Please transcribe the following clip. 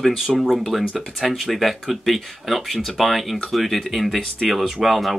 Been some rumblings that potentially there could be an option to buy included in this deal as well. Now,